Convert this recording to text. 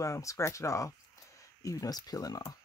scratch it off, even though it's peeling off.